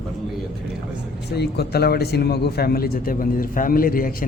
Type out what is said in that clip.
ಬರಲಿ ಅಂತ ಹೇಳಿ ಹಾರೈಸೋಕ್ಕೆ. ಸೊ ಈ ಕೊತ್ತಲವಾಡಿ ಸಿನಿಮಾಗೂ ಫ್ಯಾಮಿಲಿ ಜೊತೆ ಬಂದಿದ್ರು, ಫ್ಯಾಮಿಲಿ ರಿಯಾಕ್ಷನ್.